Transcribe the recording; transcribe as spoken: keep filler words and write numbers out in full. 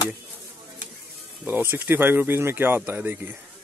बताओ sixty five rupees में क्या आता है। देखिए।